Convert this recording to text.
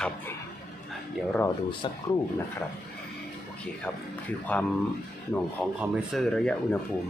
ครับ เดี๋ยวรอดูสักครู่นะครับ โอเคครับ คือความหน่วงของคอมเพรสเซอร์ระยะอุณหภูมิ